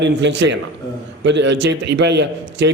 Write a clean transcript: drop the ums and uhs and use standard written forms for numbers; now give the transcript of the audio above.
Influence ചെയ്യണം. ഇപ്പോൾ.